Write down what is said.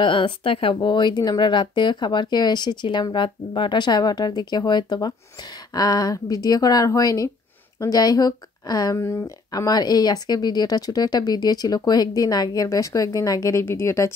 নাস্তা খাবো। ওই দিন আমরা রাতে খাবার খেয়ে এসেছিলাম, রাত 12টা 12:30টার দিকে হয়তো বা, ভিডিও করা আর হয়নি। যাই হোক, আমার এই আজকের ভিডিওটা ছোটো একটা ভিডিও ছিল, কয়েকদিন আগের, বেশ কয়েকদিন আগের এই ভিডিওটা।